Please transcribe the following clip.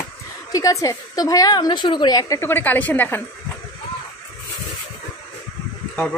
ঠিক আছে? তো ভাইয়া আমরা শুরু করি, একটা একটা করে কালেকশন দেখান। তারপর।